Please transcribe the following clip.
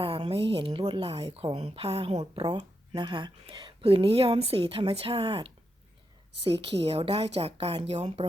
างไม่เห็นลวดลายของผ้าโหดเปราะนะคะ ผืนนี้ย้อมสีธรรมชาติ สีเขียวได้จากการย้อมเปราะ